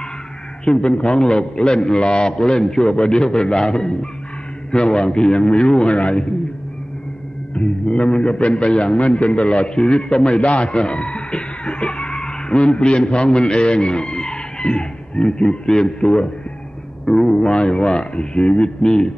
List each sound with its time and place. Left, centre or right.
0.7 s a man's voice: centre
7.5 s a man's voice: left